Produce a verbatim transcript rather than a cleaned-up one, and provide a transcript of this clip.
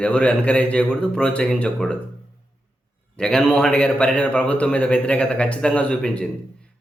ఎవరు ఎంకరేజ్ చేయకూడదు, ప్రోత్సహించకూడదు. జగన్మోహన్ రెడ్డి గారి పర్యటన ప్రభుత్వం మీద వ్యతిరేకత ఖచ్చితంగా చూపించింది.